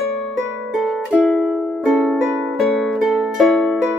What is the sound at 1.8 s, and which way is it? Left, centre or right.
Music, centre.